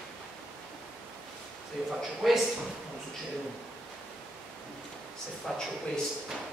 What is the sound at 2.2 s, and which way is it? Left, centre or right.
Speech, centre.